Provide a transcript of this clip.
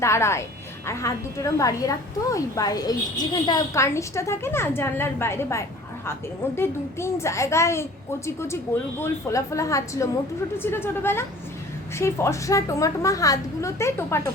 দাঁড়ায় আর হাত দুটো এরম বাড়িয়ে রাখতো ওই বাইরে, ওই যেখানটা কার্নিশটা থাকে না জানলার বাইরে বাইরে, আর হাতের মধ্যে দু তিন জায়গায় কচি কচি গোল গোল ফোলা ফোলা হাত ছিল, মোটু সোটু ছিল ছোটোবেলা, সেই ফর্সা টোমা টোমা হাতগুলোতে টোপা টোপা।